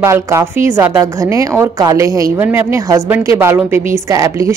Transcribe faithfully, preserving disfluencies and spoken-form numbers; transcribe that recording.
बाल काफ़ी ज़्यादा घने और काले हैं। इवन मैं अपने हस्बैंड के बालों पे भी इसका एप्लीकेशन।